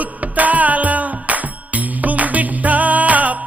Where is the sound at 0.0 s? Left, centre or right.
Right.